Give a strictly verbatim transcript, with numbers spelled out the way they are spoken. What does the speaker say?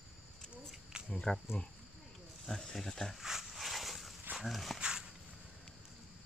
นี่ครับนี่ อ่ะใส่กระตา อ่า